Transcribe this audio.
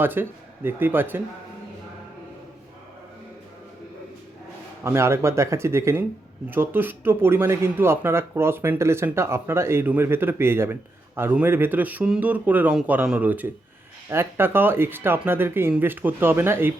আছে, দেখতেই পাচ্ছেন। আমি আরেকবার দেখাচ্ছি, দেখে নিন। যথেষ্ট পরিমাণে কিন্তু আপনারা ক্রস ভেন্টিলেশনটা আপনারা এই রুমের ভেতরে পেয়ে যাবেন। আর রুমের ভেতরে সুন্দর করে রং করানো রয়েছে। এক টাকা এক্সট্রা আপনাদেরকে ইনভেস্ট করতে হবে না এই।